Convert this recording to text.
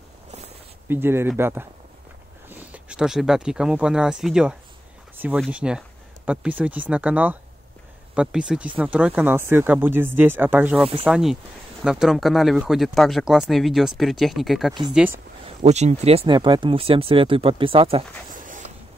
Видели, ребята? Что ж, ребятки, кому понравилось видео сегодняшнее, подписывайтесь на канал, подписывайтесь на второй канал, ссылка будет здесь, а также в описании. На втором канале выходит также классное видео с пиротехникой, как и здесь. Очень интересное, поэтому всем советую подписаться.